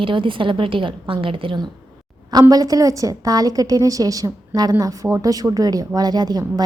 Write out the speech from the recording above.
നിരവധി സെലിബ്രിറ്റികൾ പങ്കെടുത്തിരുന്നു. അമ്പലത്തിൽ വെച്ച് താലികെട്ടിയതിനു ശേഷം നടന്ന ഫോട്ടോഷൂട്ട് വീഡിയോ വളരെയധികം.